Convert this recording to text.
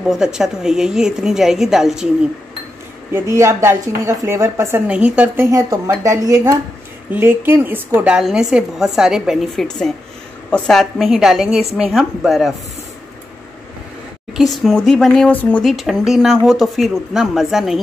बहुत अच्छा तो है ही, ये इतनी जाएगी दालचीनी। यदि आप दालचीनी का फ्लेवर पसंद नहीं करते हैं तो मत डालिएगा, लेकिन इसको डालने से बहुत सारे बेनिफिट्स हैं। और साथ में ही डालेंगे इसमें हम बर्फ़, क्योंकि स्मूदी बने वो स्मूदी ठंडी ना हो तो फिर उतना मज़ा नहीं।